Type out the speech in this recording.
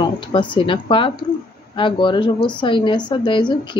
Pronto, passei na 4. Agora, já vou sair nessa 10 aqui.